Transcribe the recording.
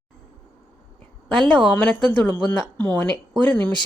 നല്ല ഓമനത്തം തുളുമ്പുന്ന മോനെ ഒരു നിമിഷം.